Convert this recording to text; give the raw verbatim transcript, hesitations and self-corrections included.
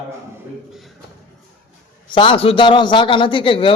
શાક સુધારવાનું શાકા નથી કંઈક.